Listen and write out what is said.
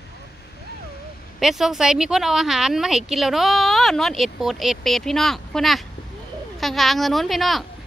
เป็ดสงสัยมีคนเอาอาหารมาให้กินแล้วเนาะนอนเอ็ดโปดเอ็ดเป็ดพี่น้องพุ่นน่ะ ข้างๆถนนพี่น้อง